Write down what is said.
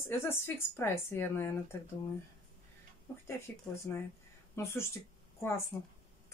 Это с Фикс Прайса, я, наверное, так думаю. Ну, хотя фиг его знает. Ну, слушайте, классно.